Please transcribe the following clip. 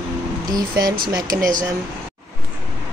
defense mechanism.